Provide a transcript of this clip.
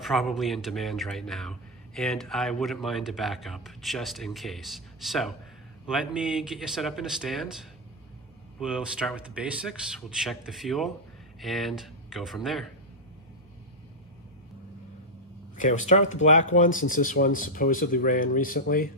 Probably in demand right now, and I wouldn't mind a backup just in case. So let me get you set up in a stand. We'll start with the basics, we'll check the fuel and go from there. Okay, we'll start with the black one since this one supposedly ran recently.